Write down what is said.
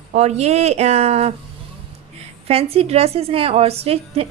और ये fancy dresses हैं और स्टिच।